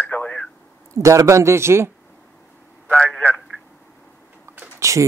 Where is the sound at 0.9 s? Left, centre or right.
Right.